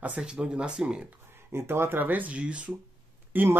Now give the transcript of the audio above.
A certidão de nascimento. Então, através disso, e